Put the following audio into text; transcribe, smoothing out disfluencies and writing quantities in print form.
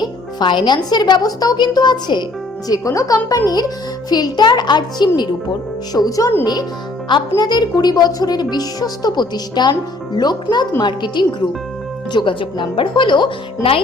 ফাইন্যান্সের ব্যবস্থাও কিন্তু আছে যে কোনো কোম্পানির ফিল্টার আর চিমনির উপর। সৌজন্যে আপনাদের 20 বছরের বিশ্বস্ত প্রতিষ্ঠান লোকনাথ মার্কেটিং গ্রুপ। যোগাযোগ নাম্বার হলো 9।